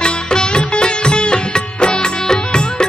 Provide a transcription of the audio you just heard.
(no speech)